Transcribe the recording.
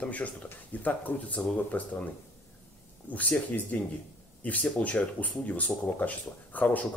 Там еще что-то. И так крутится ВВП страны. У всех есть деньги. И все получают услуги высокого качества. Хорошую.